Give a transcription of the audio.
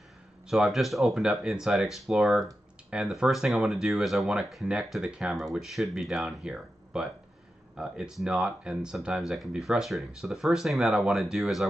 So I've just opened up InSight Explorer, and the first thing I want to do is I want to connect to the camera, which should be down here, but it's not, and sometimes that can be frustrating. So the first thing that I want to do is I